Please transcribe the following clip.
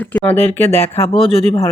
তোমাদেরকে দেখাবো। যদি ভালো।